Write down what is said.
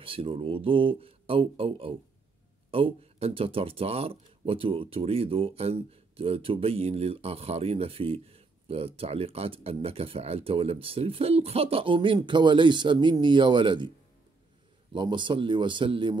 تحسن الوضوء، أو أو أو أو أنت ترتار وتريد أن تبين للآخرين في التعليقات أنك فعلت ولم تستجب، فالخطأ منك وليس مني يا ولدي. اللهم صل وسلم.